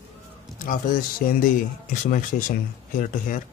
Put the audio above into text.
After this, change the instrumentation here to here.